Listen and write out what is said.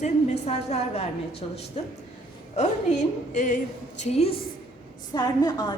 Mesajlar vermeye çalıştım. Örneğin çeyiz serme.